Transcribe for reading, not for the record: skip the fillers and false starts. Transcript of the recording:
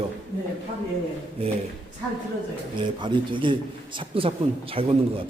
네, 발이 예. 잘 들어져요. 예, 발이 되게 사뿐사뿐 잘 걷는 것 같아요.